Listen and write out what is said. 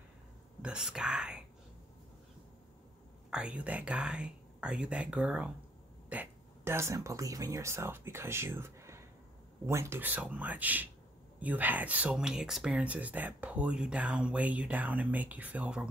The sky. Are you that guy? Are you that girl that doesn't believe in yourself because you've went through so much? You've had so many experiences that pull you down, weigh you down, and make you feel overwhelmed.